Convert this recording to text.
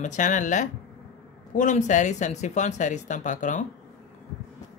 நம்ம சேனலில் Poonam sarees and chiffon sarees தான் பார்க்குறோம்.